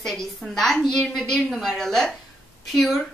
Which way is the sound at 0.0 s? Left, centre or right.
Centre.